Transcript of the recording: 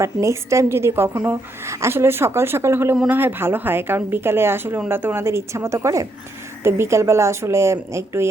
But next time যদি কখনো আসলে সকাল সকাল হলে মনে হয় ভালো হয়, কারণ বিকালে আসলে ওনারা তো ওনাদের ইচ্ছা মতো করে। তো বিকালবেলা আসলে একটু।